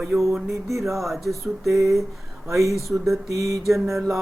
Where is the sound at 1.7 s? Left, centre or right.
Right.